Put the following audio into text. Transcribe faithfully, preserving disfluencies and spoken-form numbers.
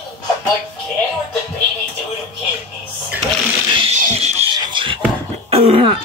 Again with the baby doodoo candies.